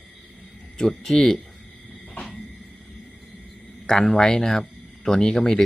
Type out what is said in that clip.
จุดที่ กันไว้นะครับ ตัวนี้ก็ไม่ดึง